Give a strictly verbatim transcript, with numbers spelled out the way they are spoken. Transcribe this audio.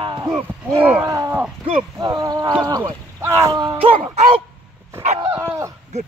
Good boy. Good boy. Good boy. Trauma out. Good.